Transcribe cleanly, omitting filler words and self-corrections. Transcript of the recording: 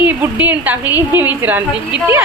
ही बुड्ढी आणि टाकली ही विश्रांती किती.